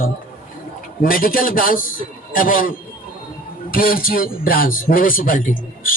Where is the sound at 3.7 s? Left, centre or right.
Left.